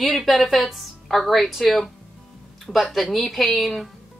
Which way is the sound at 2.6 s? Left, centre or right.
Centre.